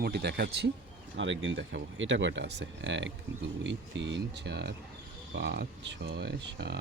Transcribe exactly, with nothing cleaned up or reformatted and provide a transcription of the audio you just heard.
মোটামুটি দেখাচ্ছি, আরেকদিন দেখাবো। এটা কয়টা আছে? এক, দুই, তিন, চার, পাঁচ, ছয়, সাত।